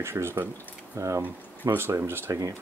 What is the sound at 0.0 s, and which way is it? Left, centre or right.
Speech, right.